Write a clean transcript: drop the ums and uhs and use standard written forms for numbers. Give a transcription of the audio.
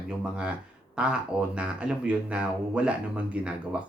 Yung mga tao na, alam mo yun, na wala namang ginagawa.